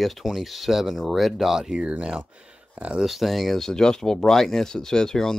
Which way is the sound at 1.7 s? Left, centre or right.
Right.